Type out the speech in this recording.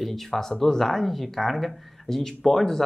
A gente faça dosagem de carga, a gente pode usar